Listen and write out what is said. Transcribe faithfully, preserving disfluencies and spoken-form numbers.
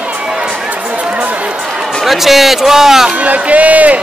그렇지, 좋아. 화이팅!